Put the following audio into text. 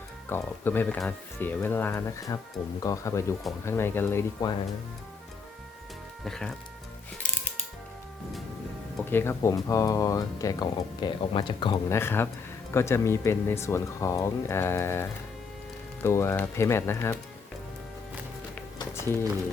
ก็เพื่อไม่ให้เป็นการเสียเวลานะครับ ผมก็เข้าไปดูของข้างในกันเลยดีกว่า นะครับ โอเคครับผมพอแกะกล่องออกแกะออกมาจากกล่องนะครับ ก็จะมีเป็นในส่วนของ ตัว playmat นะครับ ที่